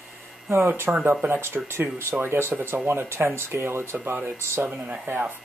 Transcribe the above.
Oh, turned up an extra 2, so I guess if it's a 1 to 10 scale, it's about at 7.5.